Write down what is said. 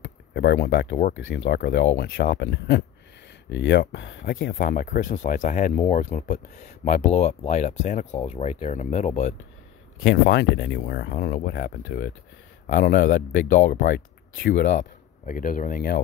Everybody went back to work, it seems like, or they all went shopping. Yep. I can't find my Christmas lights. I had more. I was going to put my blow-up light up Santa Claus right there in the middle, but can't find it anywhere. I don't know what happened to it. I don't know. That big dog would probably chew it up like it does everything else.